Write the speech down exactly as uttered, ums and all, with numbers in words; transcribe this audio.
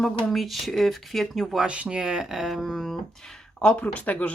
Mogą mieć w kwietniu właśnie, um, oprócz tego, że